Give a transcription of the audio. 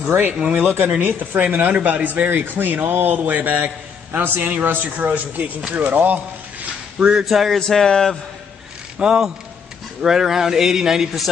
Great, and when we look underneath, the frame and underbody is very clean all the way back. I don't see any rust or corrosion peeking through at all. Rear tires have, well, right around 80-90%